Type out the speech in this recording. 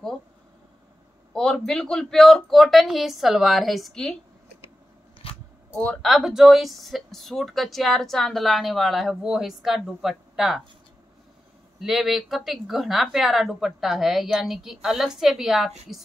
को। और बिल्कुल प्योर कॉटन ही सलवार है इसकी। और अब जो इस सूट का चार चांद लाने वाला है वो है इसका दुपट्टा। ले वे, कति घणा प्यारा दुपट्टा है, यानी कि अलग से भी आप इस